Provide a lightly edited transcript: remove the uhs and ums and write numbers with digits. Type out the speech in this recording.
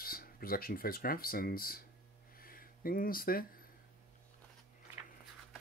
Production photographs and things there.